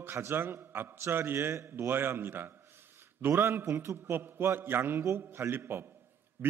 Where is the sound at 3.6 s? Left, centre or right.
Right.